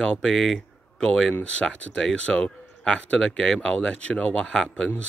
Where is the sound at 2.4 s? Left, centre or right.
Centre.